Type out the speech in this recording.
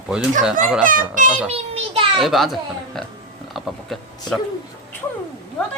보여주면서 해. 아, 그래, 알았어, 알았어. 게임입니다. 옆에 앉아. 그래. 해. 아빠 볼게. 그래. 지금 총